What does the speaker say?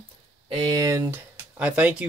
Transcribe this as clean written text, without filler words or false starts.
And I thank you.